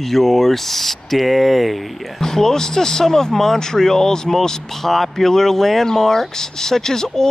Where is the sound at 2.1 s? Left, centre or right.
Centre.